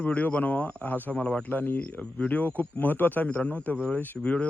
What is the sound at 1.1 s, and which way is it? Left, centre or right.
Speech, left.